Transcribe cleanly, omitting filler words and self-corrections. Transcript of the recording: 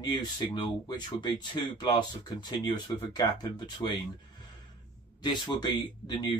New signal, which would be two blasts of continuous with a gap in between. This would be the new